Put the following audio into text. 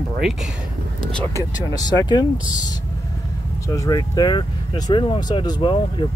Brake, which I'll get to in a second. So it's right there. And it's right alongside as well your